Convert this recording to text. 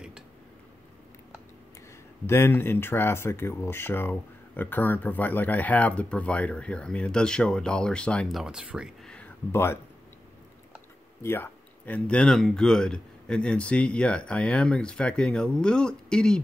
Then in Traefik, it will show a current provider. Like I have the provider here. I mean, it does show a dollar sign, though it's free. But yeah, and then I'm good. And see, yeah, I am in fact getting a little itty